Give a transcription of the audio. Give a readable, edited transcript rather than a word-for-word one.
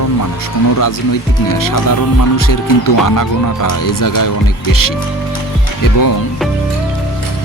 মানুষ, কোনো রাজনৈতিক নয়, সাধারণ মানুষের কিন্তু আনাগোনাটা এ জায়গায় অনেক বেশি এবং।